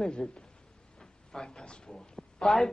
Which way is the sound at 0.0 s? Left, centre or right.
Centre.